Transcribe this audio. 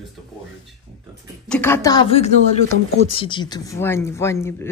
Место положить. Вот так вот. Ты кота выгнала, Лё, там кот сидит в ванне.